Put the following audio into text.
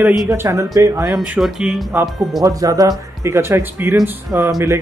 रहिएगा चैनल पे। I am sure कि आपको बहुत ज़्यादा एक अच्छा एक्सपीरियंस मिलेगा।